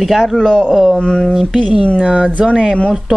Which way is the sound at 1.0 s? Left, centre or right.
Left.